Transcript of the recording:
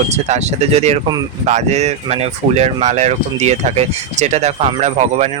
হচ্ছে, তার সাথে যদি এরকম বাজে মানে ফুলের মালা এরকম দিয়ে থাকে, যেটা দেখো আমরা ভগবানের।